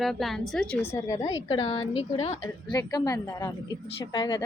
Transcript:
Plants చూసారు కదా, ఇక్కడ అన్నీ కూడా రెక్క మందారాలు. ఇప్పుడు చెప్పా కదా.